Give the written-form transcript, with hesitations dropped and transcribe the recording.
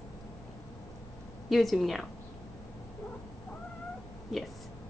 Give it to me now. Yes.